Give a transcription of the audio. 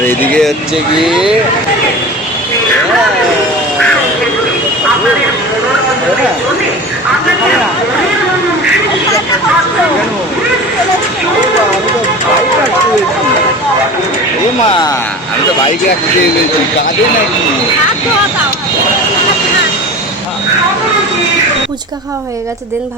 এদিকে হচ্ছে কি ও মা, আমি তো বাইক রাখতে এসেছি, কাঁদে নাকি? ফুচকা খাওয়া হয়ে গেছে, দেন।